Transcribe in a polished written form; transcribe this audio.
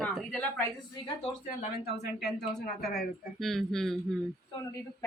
ಇದೆಲ್ಲ ಪ್ರೈಸಸ್ ಈಗ ತೋರಿಸ್ತೀನಿ, 11,000, 10,000 ಆ ಥರ ಇರುತ್ತೆ. ಹ್ಮ್ ಹ್ಮ್ ಹ್ಮ್ ಸೊ ನೋಡಿ, ಇದು.